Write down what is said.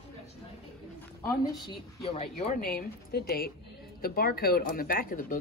On this sheet, you'll write your name, the date, the barcode on the back of the book.